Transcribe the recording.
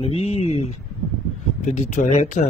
Lui, des toilettes.